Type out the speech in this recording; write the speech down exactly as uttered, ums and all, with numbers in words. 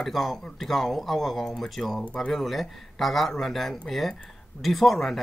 ဒီကောင်ဒီကောင်ကိုအောက်ကကောင်ကိုမကျော်ဘူး။ဘာဖြစ်လို့လဲဒါက runtime ရဲ့ default runtime။